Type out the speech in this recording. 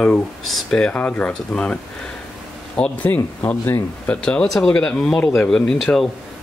No spare hard drives at the moment. Odd thing, odd thing. But let's have a look at that model there. We've got an Intel